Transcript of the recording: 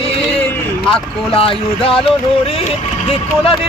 హక్కులాయుధాలు నూరి దిక్కుల.